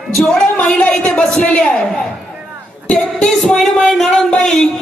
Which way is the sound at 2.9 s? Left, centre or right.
Centre.